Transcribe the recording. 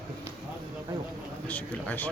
Ayo. Şükür.